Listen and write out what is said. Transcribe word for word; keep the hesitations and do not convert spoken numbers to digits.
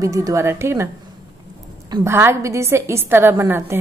विधि द्वारा, ठीक ना। भाग विधि से इस तरह बनाते हैं।